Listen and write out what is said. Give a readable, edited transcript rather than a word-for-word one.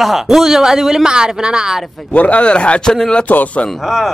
Quudow, adi weli ma caarifin, anaa caarifay. War adeer, xaajo nin la toosan.